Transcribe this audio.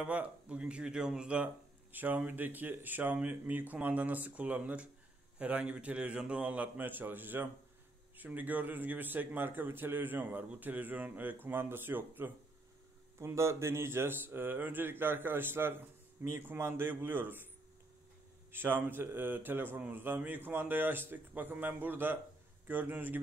Merhaba, bugünkü videomuzda Xiaomi'deki Xiaomi Mi kumanda nasıl kullanılır herhangi bir televizyonda onu anlatmaya çalışacağım. Şimdi gördüğünüz gibi SEG marka bir televizyon var. Bu televizyonun kumandası yoktu. Bunu da deneyeceğiz. Öncelikle arkadaşlar Mi kumandayı buluyoruz Xiaomi telefonumuzda. Mi kumandayı açtık. Bakın ben burada gördüğünüz gibi.